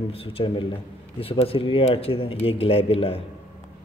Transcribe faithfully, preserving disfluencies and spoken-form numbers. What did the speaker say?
Suture मिल रहे हैं। ये सुपरसिलियरी आर्चेज हैं, ये ग्लैबेला है।